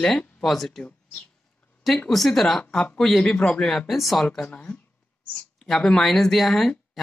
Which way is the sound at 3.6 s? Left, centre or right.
Centre.